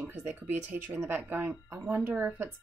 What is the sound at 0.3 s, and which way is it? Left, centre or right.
Speech, right.